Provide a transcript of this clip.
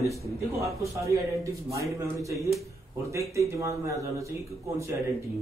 -3। देखो आपको सारी आइडेंटिटीज माइंड में होनी चाहिए और देखते ही दिमाग में आ जाना चाहिए कि कौन सी आइडेंटिटी।